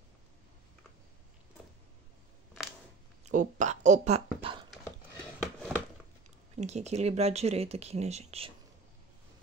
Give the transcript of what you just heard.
Opa, opa, opa. Tem que equilibrar direito aqui, né, gente?